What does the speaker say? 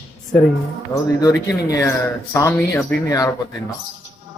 சரிங்க. அதாவது இது வரைக்கும் நீங்கள் சாமி அப்படின்னு யாரை பார்த்தீங்கன்னா?